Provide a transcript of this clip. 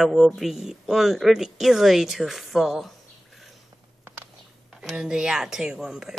Will be one really easily to fall. And yeah, take one by.